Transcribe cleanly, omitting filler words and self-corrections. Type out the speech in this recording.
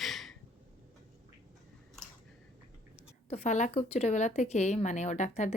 তো ফালাক খুব ছোটোবেলা থেকেই মানে ও ডাক্তার।